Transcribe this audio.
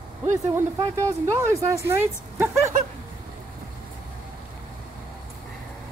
At least I won the $5,000 last night.